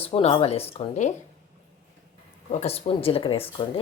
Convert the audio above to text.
Spoon ఆవాలు వేసుకోండి. ఒక స్పూన్ జీలకర్ర వేసుకోండి.